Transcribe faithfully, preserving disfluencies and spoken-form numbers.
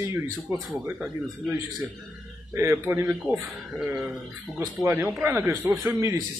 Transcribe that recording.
Юрий Суклацфога, это один из выдающихся э, плановиков э, в госплане. Он правильно говорит, что во всем мире.